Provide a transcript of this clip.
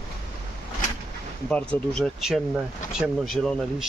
Bardzo duże, ciemne, ciemnozielone liście.